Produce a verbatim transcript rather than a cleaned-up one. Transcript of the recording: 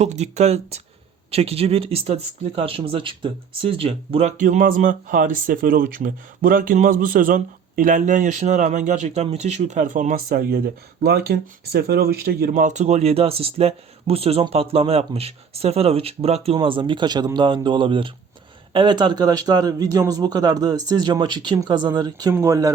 Çok dikkat çekici bir istatistikle karşımıza çıktı. Sizce Burak Yılmaz mı, Haris Seferovic mi? Burak Yılmaz bu sezon ilerleyen yaşına rağmen gerçekten müthiş bir performans sergiledi. Lakin Seferovic de yirmi altı gol yedi asistle bu sezon patlama yapmış. Seferovic Burak Yılmaz'dan birkaç adım daha önde olabilir. Evet arkadaşlar, videomuz bu kadardı. Sizce maçı kim kazanır, kim goller